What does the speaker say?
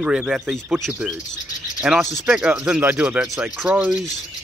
About these butcherbirds, and I suspect than they do about, say, crows.